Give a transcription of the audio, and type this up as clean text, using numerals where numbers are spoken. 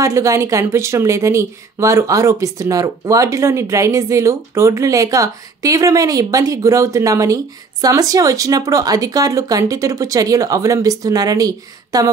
గాని కనిపించడం లేదని వారు ఆరోపిస్తున్నారు. వార్డులోని డ్రైనేజీలు, రోడ్లు లేక తీవ్రమైన ఇబ్బందికి గురవుతున్నామని, సమస్య వచ్చినప్పుడు అధికారులు కంటితుడుపు చర్యలు అవలంబిస్తున్నారని తమ